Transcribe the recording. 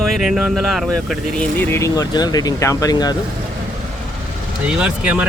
261 తిరిగింది. Reading original, reading tampering కాదు. Reverse camera.